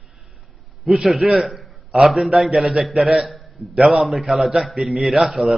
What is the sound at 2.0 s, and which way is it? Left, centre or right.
A man's voice, centre.